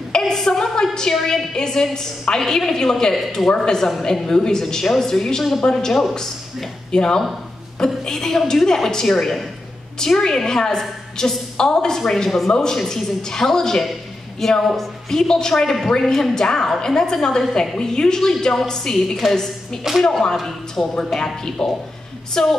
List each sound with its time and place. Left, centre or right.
0.2 s a sound: centre
0.9 s a woman's voice: centre
5.6 s a woman's voice: centre